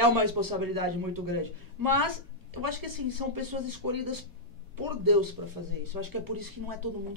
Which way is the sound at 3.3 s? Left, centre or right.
Right.